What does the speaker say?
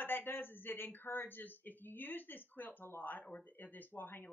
What that does is it encourages, if you use this quilt a lot or this wall hanging.